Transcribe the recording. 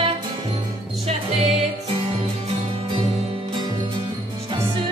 Sötét. S a